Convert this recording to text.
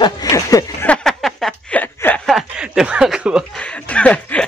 Tumakbo.